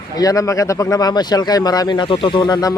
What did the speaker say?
Yan ang maganda pag namamasyal kayo, maraming natututunan na.